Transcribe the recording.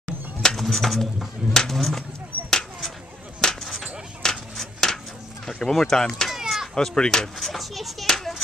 Okay, one more time. That was pretty good.